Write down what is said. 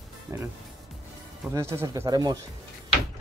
Miren. Pues este es el que estaremos.